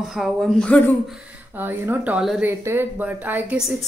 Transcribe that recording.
How I'm going to, tolerate it, but I guess it's